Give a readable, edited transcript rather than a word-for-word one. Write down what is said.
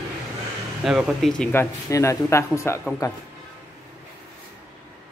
Đây, và có ti chỉnh cần nên là chúng ta không sợ cong cần.